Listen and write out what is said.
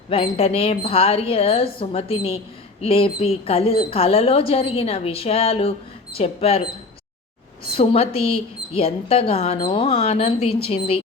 వెంటనే భార్య సుమతిని లేపి కలలో జరిగిన విషయాలు చెప్పారు. సుమతి ఎంతగానో ఆనందించింది.